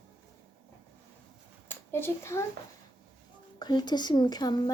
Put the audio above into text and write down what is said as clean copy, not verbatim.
Gerçekten kalitesi mükemmel.